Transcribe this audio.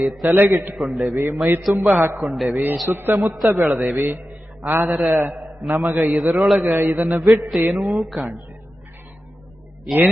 ತಲೆಗಿಟ್ಕೊಂಡೇವಿ, ಮೈ ತುಂಬ ಹಾಕೊಂಡೇವಿ, ಸುತ್ತಮುತ್ತ ಬೆಳೆದೇವಿ. ಆದ್ರೆ ನಮಗ ಇದರೊಳಗ ಇದನ್ನು ಬಿಟ್ಟು ಏನೂ ಕಾಣಲಿ.